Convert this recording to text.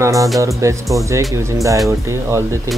Another best project using the IoT. All the thing.